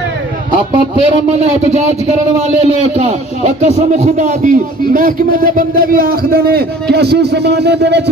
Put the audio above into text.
آپاں پرامن احتجاج کرن والے لوک آں۔ اور قسم خدا دی، محکمے دے بندے وی آکھدے نیں کہ اسی زمانے دے وچ۔